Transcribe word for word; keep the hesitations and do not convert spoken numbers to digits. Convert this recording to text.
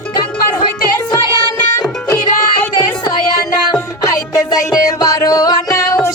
গাং পার হইতে ছয় আনা, ফিরা আইতে ছয় আনা, আইতে যাইতে বারো আনা।